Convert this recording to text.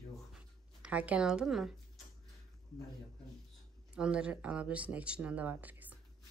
Yok. Hakan aldın mı? Bunları yaparım. Onları alabilirsin. Action'dan da vardır kesin.